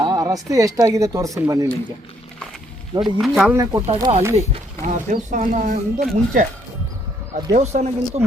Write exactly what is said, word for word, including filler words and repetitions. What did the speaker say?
ಆ ರಸ್ತೆ ಎಷ್ಟಾಗಿದೆ ತೋರಿಸ್ತೀನಿ ಬನ್ನಿ ನಿಮಗೆ. ನೋಡಿ, ಇಲ್ಲಿ ಚಾಲನೆ ಕೊಟ್ಟಾಗ ಅಲ್ಲಿ ಆ ದೇವಸ್ಥಾನದಿಂದ ಮುಂಚೆ, ಆ ದೇವಸ್ಥಾನಕ್ಕಿಂತ.